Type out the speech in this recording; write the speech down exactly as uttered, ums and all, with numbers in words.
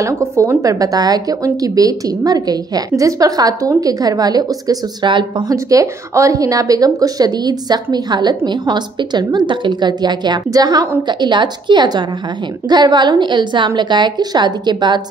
को फोन पर बताया कि उनकी बेटी मर गई है, जिस पर खातून के घर वाले उसके ससुराल पहुंच गए और हिना बेगम को शदीद जख्मी हालत में हॉस्पिटल मुंतकिल कर दिया गया, जहां उनका इलाज किया जा रहा है। घर वालों ने इल्जाम लगाया कि शादी के बाद।